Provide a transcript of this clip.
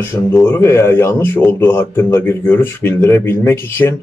Doğru veya yanlış olduğu hakkında bir görüş bildirebilmek için.